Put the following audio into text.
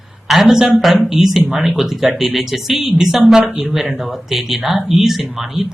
Amazon prime ఈ సినిమాని కొద్దిగా డిలే చేసి డిసెంబర్ 22వ తేదీన ఈ సినిమాని